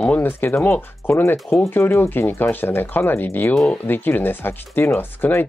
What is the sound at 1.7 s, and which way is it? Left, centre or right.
Speech, left.